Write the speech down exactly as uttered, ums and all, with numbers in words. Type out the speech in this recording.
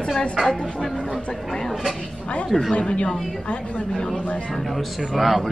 So I, I thought filet mignon's like round. I had the filet mignon. I had filet mignon last night. Wow.